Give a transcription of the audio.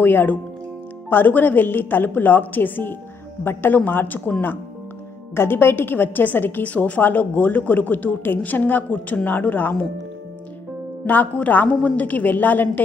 పోయాడు. పరుగున వెళ్ళి తలుపు లాక్ చేసి బట్టలు మార్చుకున్నా. గది బయటికి వచ్చేసరికి సోఫాలో గోళ్ళు కొరుకుతూ టెన్షన్గా కూర్చున్నాడు రాము. నాకు రాము ముందుకి వెళ్ళాలంటే.